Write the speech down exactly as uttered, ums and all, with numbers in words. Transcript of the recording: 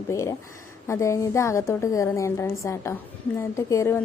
പേര്. അത് കഴിഞ്ഞ് ഇത് അകത്തോട്ട് കയറുന്ന എൻട്രൻസ് ആട്ടോ. എന്നിട്ട് കയറി വന്ന്.